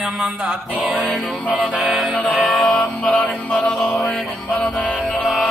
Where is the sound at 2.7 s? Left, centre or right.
Centre.